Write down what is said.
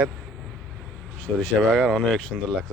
সরিষা বাগান অনেক সুন্দর লাগছে।